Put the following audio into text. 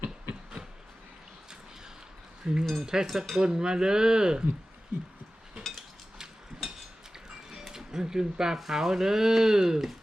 ไทยสกลมาเด้อ มากินปลาเผาเด้อ